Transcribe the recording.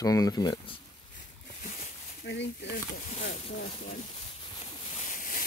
To him in a few minutes. I think that's the last one.